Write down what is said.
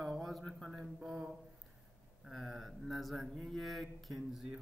آغاز می‌کنیم با نظریه کنزی.